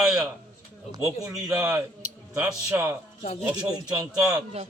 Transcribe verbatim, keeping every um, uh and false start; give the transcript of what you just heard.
Bakuli Roy দাসা অশৌচন্তাৎ।